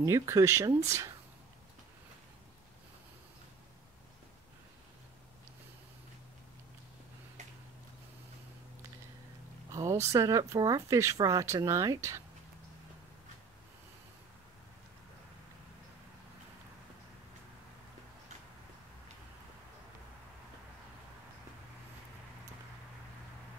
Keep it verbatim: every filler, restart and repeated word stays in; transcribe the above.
New cushions. All set up for our fish fry tonight.